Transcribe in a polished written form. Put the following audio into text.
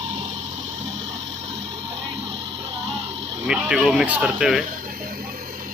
मिट्टी को मिक्स करते हुए।